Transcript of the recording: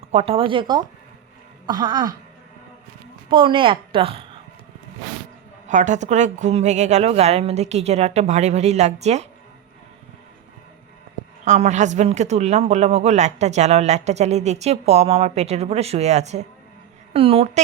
কটা বাজে গো? হ্যাঁ, 12:45। হঠাৎ করে ঘুম ভেঙে গেল, গায়ের মধ্যে কী যেন একটা ভারী ভারী লাগছে। আমার হাজব্যান্ডকে তুললাম, বললাম ওগো লাইটটা জ্বালাও। লাইটটা চালিয়ে দেখছি পম আমার পেটের উপরে শুয়ে আছে, নড়তে।